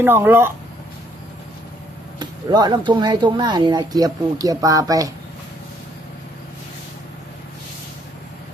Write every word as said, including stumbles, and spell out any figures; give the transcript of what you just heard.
น้องเลาะ เลาะน้ำทงให้ทงหน้านี่นะเกียร์ปูเกียร์ปลาไป